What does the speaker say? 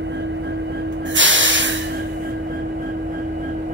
(no speech)